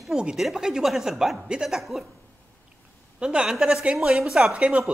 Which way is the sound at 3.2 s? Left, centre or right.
Centre.